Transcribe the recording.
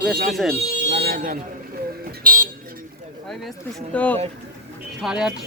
বেচতেছেন? ভাই বেচতেছি তো 850।